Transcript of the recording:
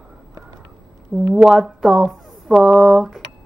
What the fuck?